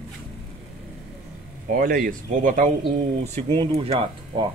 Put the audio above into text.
Olha isso. Vou botar o segundo jato, ó.